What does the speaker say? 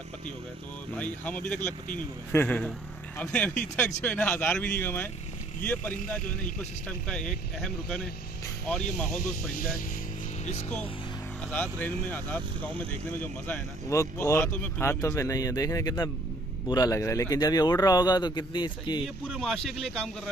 लखपति हो गए। तो भाई हम अभी तक लखपति नहीं हुए, हमने अभी तक जो है ना 1000 भी नहीं कमाए। ये परिंदा जो है ना इकोसिस्टम का एक अहम रुकन है और ये माहौल दोस्त परिंदा है। इसको आज़ाद रहने में, आज़ाद फिजाओं में देखने में जो मज़ा है ना, वो हाथों में नहीं है। देखने कितना बुरा लग रहा है, लेकिन जब ये उड़ रहा होगा तो कितनी इसकी, ये पूरे माशरे के लिए काम कर रहा है।